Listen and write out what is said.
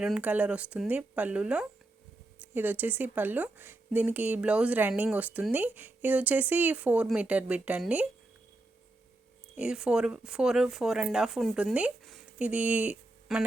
Maroon colour వస్తుంది పళ్ళులో. ఇది వచ్చేసి పళ్ళు, దీనికి బ్లౌజ్ రన్నింగ్ వస్తుంది. ఇది వచ్చేసి 4 మీటర్ బిట్ అండి. ఇది 4 4 4.5 ఉంటుంది. ఇది మన.